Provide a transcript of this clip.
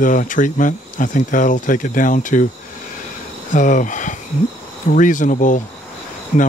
Treatment. I think that'll take it down to a reasonable number.